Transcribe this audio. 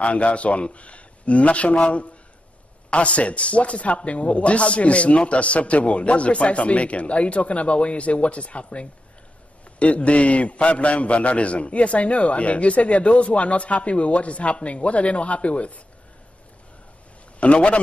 Angers on national assets. What is happening? This is not acceptable. That's the point I'm making. Are you talking about when you say what is happening? The pipeline vandalism. Yes, I know. I mean, you said there are those who are not happy with what is happening. What are they not happy with? No, what I